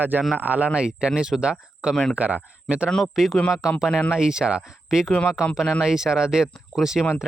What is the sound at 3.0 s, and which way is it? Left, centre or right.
Speech, centre.